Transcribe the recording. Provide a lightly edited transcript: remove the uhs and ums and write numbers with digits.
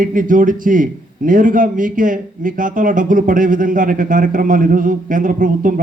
వీటిని జోడించి నేరుగా మీకే మీ ఖాతాలో డబ్బులు పడే విధంగా అనేక కార్యక్రమాలు ఈరోజు కేంద్ర ప్రభుత్వం.